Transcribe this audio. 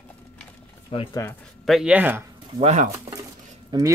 Like that. But yeah, wow.